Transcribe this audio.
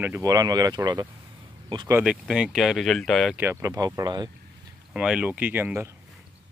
जो बोरान वगैरह छोड़ा था उसका देखते हैं क्या रिजल्ट आया, क्या प्रभाव पड़ा है हमारी लौकी के अंदर।